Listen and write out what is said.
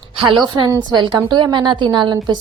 Hello friends, welcome to ఏమైనా తినాలనిపిస్తుంది.